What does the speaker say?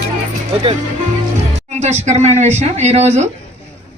Okay. సంతోషకరమైన విషయం ఈరోజు.